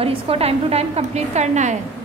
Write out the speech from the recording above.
और इसको time to time complete करना है।